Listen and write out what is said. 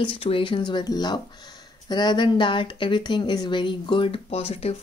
Situations with love. Rather than that, everything is very good, positive.